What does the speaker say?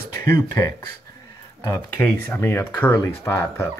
Two picks of Curly's 5 pup.